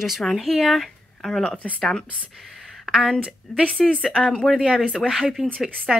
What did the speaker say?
Just around here are a lot of the stamps. And this is one of the areas that we're hoping to extend.